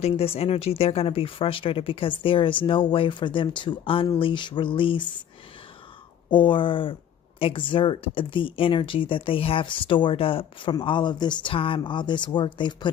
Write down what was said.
This energy, they're going to be frustrated because there is no way for them to unleash, release, or exert the energy that they have stored up from all of this time, all this work they've put.